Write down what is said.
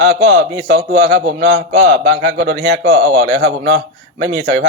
ก็มี 2 ตัวครับผมเนาะก็บางครั้งก็โดนแฮกก็เอาออกแล้วครับผมเนาะไม่มีศักยภาพ